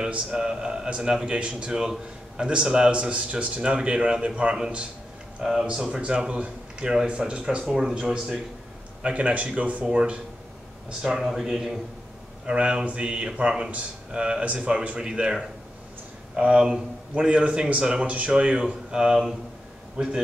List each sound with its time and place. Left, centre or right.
0.3 s a man's voice: centre
5.4 s a man's voice: centre
7.6 s a man's voice: centre
9.0 s a man's voice: right
11.0 s a man's voice: centre